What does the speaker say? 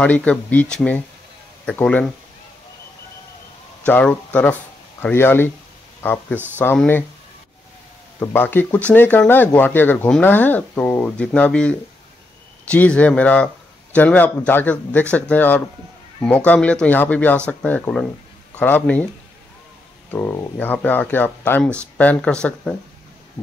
पहाड़ी के बीच में एकोलैंड, चारों तरफ हरियाली आपके सामने। तो बाकी कुछ नहीं करना है, गुवाहाटी अगर घूमना है तो जितना भी चीज़ है मेरा चैनल में आप जाके देख सकते हैं, और मौका मिले तो यहाँ पे भी आ सकते हैं। एकोलैंड ख़राब नहीं है, तो यहाँ पे आके आप टाइम स्पेंड कर सकते हैं।